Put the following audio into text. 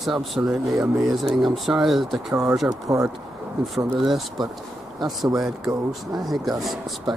It's absolutely amazing. I'm sorry that the cars are parked in front of this, but that's the way it goes. I think that's spectacular.